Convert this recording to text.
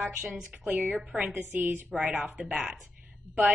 Fractions, clear your parentheses right off the bat. But